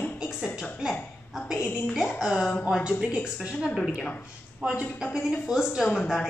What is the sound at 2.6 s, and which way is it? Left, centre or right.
A woman's voice, centre.